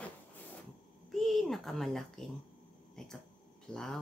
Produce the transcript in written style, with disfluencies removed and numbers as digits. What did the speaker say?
Pinakamalaking like a flower.